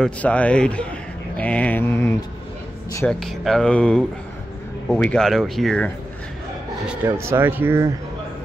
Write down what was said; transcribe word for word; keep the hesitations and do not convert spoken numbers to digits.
Outside and check out what we got out here. Just outside here.